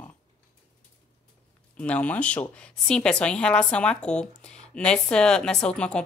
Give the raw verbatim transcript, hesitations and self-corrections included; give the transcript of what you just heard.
Não manchou. Sim, pessoal, em relação à cor, nessa, nessa última compra